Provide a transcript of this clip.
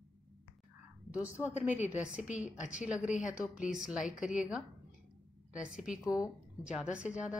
दोस्तों, अगर मेरी रेसिपी अच्छी लग रही है तो प्लीज़ लाइक करिएगा, रेसिपी को ज़्यादा से ज़्यादा।